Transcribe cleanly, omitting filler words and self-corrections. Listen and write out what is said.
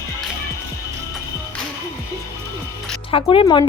ঠাকুরের মণ্ডপ।